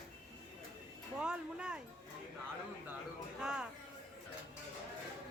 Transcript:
বল মুনাই। দারুণ দারুণ। হ্যাঁ।